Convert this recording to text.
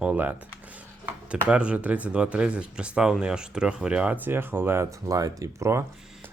OLED. Тепер вже 3230 представлений аж в трьох варіаціях: OLED, Lite і Pro.